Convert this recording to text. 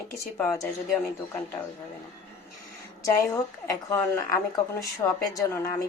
কিছুই পাওয়া যায়, যদিও আমি দোকানটা ওইভাবে না। যাই হোক, এখন আমি কখনো শপের জন্য না, আমি।